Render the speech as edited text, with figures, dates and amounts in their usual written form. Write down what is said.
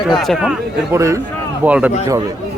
হচ্ছে এখন, এরপরেই বোয়ালটা বিক্রি হবে।